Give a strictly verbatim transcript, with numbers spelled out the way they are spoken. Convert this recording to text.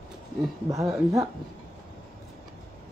Mm, bahala na.